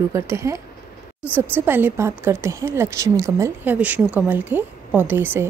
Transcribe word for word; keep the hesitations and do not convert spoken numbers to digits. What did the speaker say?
शुरू करते हैं। तो सबसे पहले बात करते हैं लक्ष्मी कमल या विष्णु कमल के पौधे से।